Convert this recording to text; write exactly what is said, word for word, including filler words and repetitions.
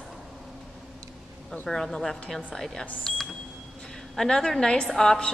Over on the left-hand side, yes. Another nice option.